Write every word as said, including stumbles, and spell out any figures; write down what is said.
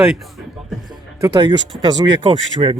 Tutaj, tutaj już pokazuję kościół, jak.